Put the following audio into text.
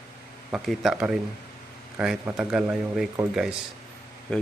Makita pa rin kahit matagal na yung record, guys. So